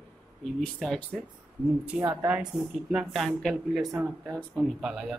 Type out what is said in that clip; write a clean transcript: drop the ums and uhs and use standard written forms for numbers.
इस साइड से नीचे आता है। इसमें कितना टाइम कैलकुलेशन लगता है उसको निकाला जाता है।